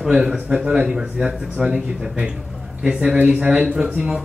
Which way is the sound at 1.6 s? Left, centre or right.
Centre.